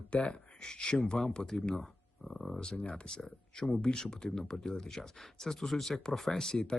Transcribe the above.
Те, чим вам потрібно зайнятися, чому більше потрібно приділити час. Це стосується як професії, так.